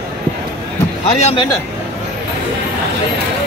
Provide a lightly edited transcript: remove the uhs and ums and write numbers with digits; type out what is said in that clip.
හරි යම් එන්න.